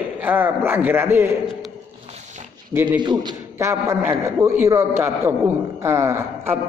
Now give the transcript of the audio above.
Pelanggarane ngene iku kapan aku iradatuku.